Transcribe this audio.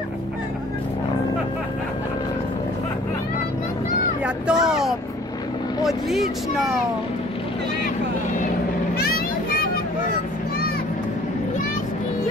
Ja, top! Odlično!